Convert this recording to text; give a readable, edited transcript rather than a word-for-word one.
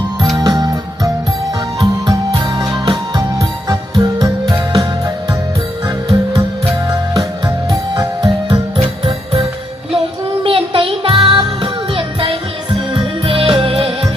Lịch miền Tây Nam, miền Tây xứ Nghệ.